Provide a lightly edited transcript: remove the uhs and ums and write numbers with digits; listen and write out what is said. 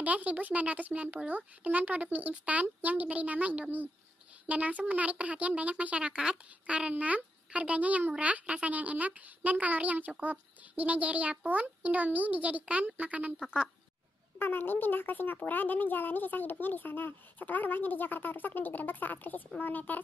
Pada 1990 dengan produk mie instan yang diberi nama Indomie. Dan langsung menarik perhatian banyak masyarakat karena harganya yang murah, rasanya yang enak, dan kalori yang cukup. Di Nigeria pun, Indomie dijadikan makanan pokok. Paman Lim pindah ke Singapura dan menjalani sisa hidupnya di sana setelah rumahnya di Jakarta rusak dan digerebek saat krisis moneter.